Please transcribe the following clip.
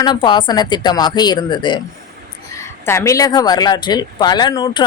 பாசன திட்டமாக இருந்தது. தமிழக வரலாற்றில் பல.